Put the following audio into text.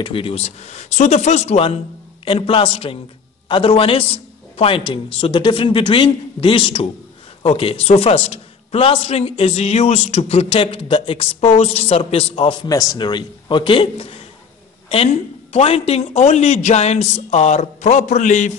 Videos. So the first one in plastering, other one is pointing. So the difference between these two. Okay, so first, plastering is used to protect the exposed surface of masonry. Okay, in pointing, only joints are properly